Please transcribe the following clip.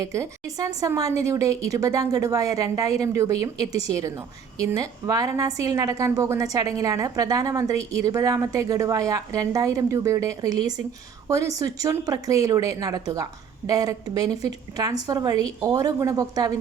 കിസാൻ സമ്മാൻ നിധിയുടെ 20-ാം ഗഡുവായ 2000 രൂപയും എത്തിച്ചേരുന്നു. ഇന്ന് വാരണാസിയിൽ നടക്കാൻ പോകുന്ന ചടങ്ങിലാണ് പ്രധാനമന്ത്രി 20-ാമത്തെ ഗഡുവായ 2000 രൂപയുടെ റിലീസിംഗ് ഒരു സ്വിച്ച് ഓൺ പ്രക്രിയയിലൂടെ നടത്തുക. Direct benefit transfer വഴി ഓരോ ഗുണഭോക്താവിന്റെ.